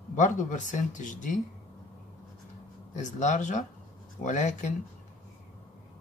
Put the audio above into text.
برضو percentage d is larger، ولكن.